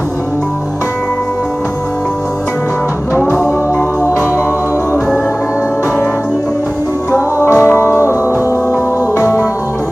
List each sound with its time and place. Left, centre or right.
3.2 s music: left
7.1 s music: left
9.1 s music: left